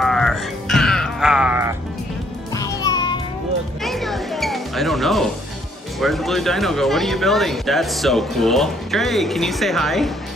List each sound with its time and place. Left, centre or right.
0.0 s music: centre
2.5 s music: centre
3.8 s music: centre
5.9 s speech: centre